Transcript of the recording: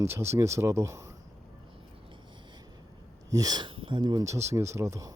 저승에서라도 이승 아니면 저승에서라도.